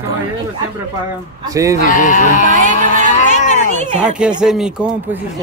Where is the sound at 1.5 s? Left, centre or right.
Centre.